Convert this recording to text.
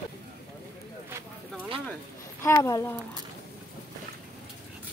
এটা ভালো হবে? হ্যাঁ, ভালো হবে।